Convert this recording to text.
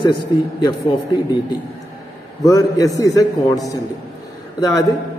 S T f of t dt, where S is a constant. അതായത്